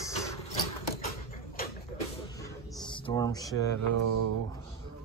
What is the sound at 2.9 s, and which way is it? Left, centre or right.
Speech, centre.